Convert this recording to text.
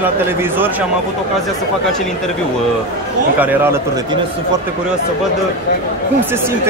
La televizor și am avut ocazia să fac acel interviu în care era alături de tine. Sunt foarte curios să văd cum se simte.